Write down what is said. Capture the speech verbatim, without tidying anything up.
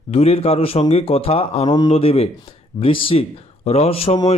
দূরের কারোর সঙ্গে কথা আনন্দ দেবে। বৃশ্চিক, রহস্যময়।